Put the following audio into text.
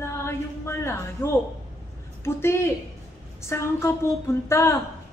Malayong malayo. Puti, saan ka pupunta?